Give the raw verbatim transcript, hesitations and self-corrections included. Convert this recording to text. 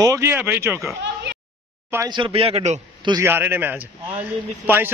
हो गया भाई चौका। पाँच सौ रुपया कड्डो, तुसी हारे ने मैच। पाँच।